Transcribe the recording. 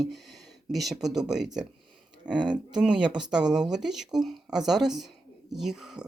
Більше подобаються. Тому я поставила у водичку, а зараз їх.